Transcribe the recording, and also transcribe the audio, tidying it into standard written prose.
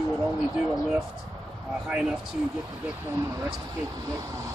Would only do a lift high enough to get the victim or extricate the victim.